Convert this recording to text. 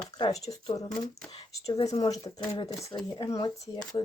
В кращу сторону, що ви зможете проявити свої емоції, як ви.